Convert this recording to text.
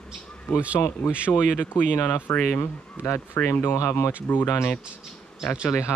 We show you the queen on a frame. That frame don't have much brood on it. It actually